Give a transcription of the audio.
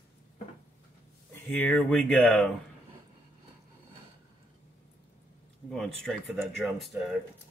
Here we go. I'm going straight for that drumstick.